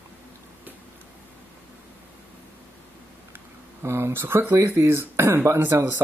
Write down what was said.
So quickly, these buttons down the